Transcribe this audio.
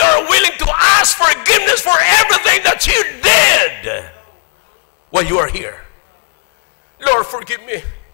Are willing to ask forgiveness for everything that you did while you are here. Lord, forgive me.